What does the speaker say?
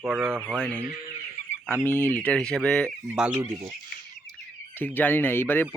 করা হয়নি। আমি লিটার হিসাবে বালু দিব, ঠিক জানি না। এবারে।